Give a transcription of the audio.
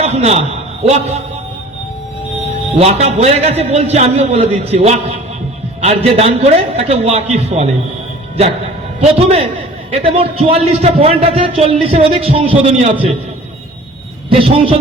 না, ওয়াকফ। ওয়াকাফ হয়ে গেছে বলছি, আমিও বলে দিচ্ছি ওয়াকফ। আর যে দান করে তাকে ওয়াকিফ বলে। যাক, প্রথমে এতে মোট 44টা পয়েন্ট আছে, 40-এর অধিক সংশোধনী আছে। যে সংশোধন।